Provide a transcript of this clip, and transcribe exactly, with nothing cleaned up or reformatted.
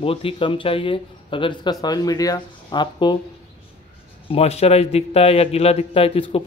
बहुत ही कम चाहिए। अगर इसका सॉइल मीडिया आपको मॉइस्चराइज दिखता है या गीला दिखता है तो इसको।